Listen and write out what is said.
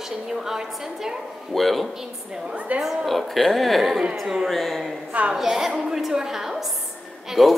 A new art center. Well? In Sderot. Okay. Kultur Yeah, Kultur House. And Go.